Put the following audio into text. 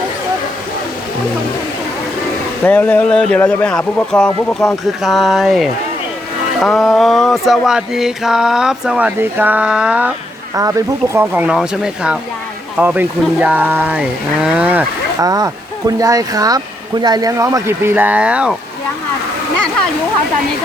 เร็วเร็วเร็วเดี๋ยวเราจะไปหาผู้ปกครองผู้ปกครองคือใคร อ๋อสวัสดีครับ สวัสดีครับเป็นผู้ปกครองของน้องใช่ไหมครับ อ๋อเป็นคุณยาย คุณยายครับ คุณยายเลี้ยงน้องมากี่ปีแล้ว เลี้ยงมาแม่ถ้าอายุเขาตอนนี้